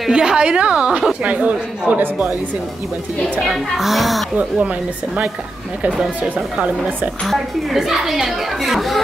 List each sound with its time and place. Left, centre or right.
0.1 s a woman's voice: right
1.3 s a man's voice: right
3.4 s speech: centre
7.2 s speech: centre